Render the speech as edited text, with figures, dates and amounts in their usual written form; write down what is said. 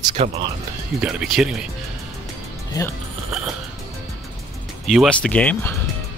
Come on. You gotta be kidding me. Yeah. US the game?